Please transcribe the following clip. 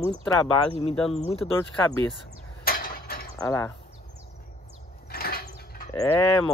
Muito trabalho e me dando muita dor de cabeça. Olha lá. É,